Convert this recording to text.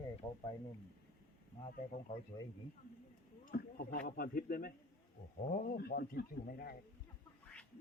เขาไปนู่น มาแต่ของเขาเฉยหนิ พอๆกับพรทิพย์ได้ไหม โอ้โหพรทิพย์สู้ไม่ได้